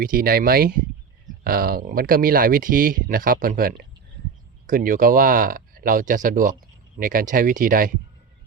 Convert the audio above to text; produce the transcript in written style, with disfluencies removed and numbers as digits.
วิธีไหนไหม มันก็มีหลายวิธีนะครับเพื่อนๆ ขึ้นอยู่กับว่าเราจะสะดวกในการใช้วิธีใด